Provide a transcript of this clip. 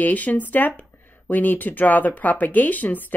Step. We need to draw the propagation step.